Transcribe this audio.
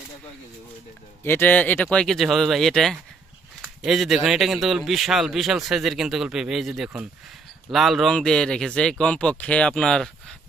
এটা এটা কয় কেজি হবে ভাই এটা? এই যে দেখুন, এটা কিন্তু বিশাল বিশাল সাইজের কিন্তু পেঁপে। এই যে দেখুন, লাল রং দিয়ে রেখেছে, কমপক্ষে আপনার।